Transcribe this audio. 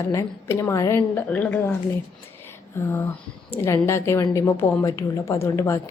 പിന്നെ മഴ ഉള്ളത് കാരണേ രണ്ടാക്കേ വണ്ടിയുമ്പോൾ പോകാൻ പറ്റുള്ളൂ. അപ്പോൾ അതുകൊണ്ട് ബാക്കി.